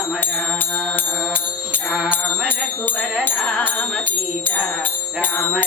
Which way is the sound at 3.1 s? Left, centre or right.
Left.